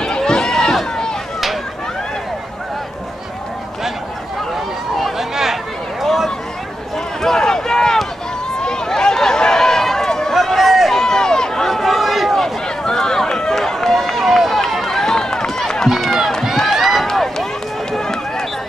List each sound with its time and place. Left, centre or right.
0.0 s run: centre
5.3 s a sound: centre
6.0 s a sound: centre
7.2 s a sound: centre
10.3 s run: centre
10.9 s run: centre
12.8 s run: centre
14.2 s run: centre
14.7 s run: centre
15.9 s run: centre